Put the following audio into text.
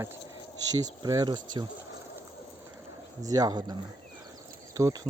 6 приростів з ягодами. Тут.